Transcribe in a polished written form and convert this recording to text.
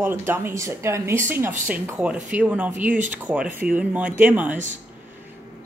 Lot of dummies that go missing. I've seen quite a few and I've used quite a few in my demos.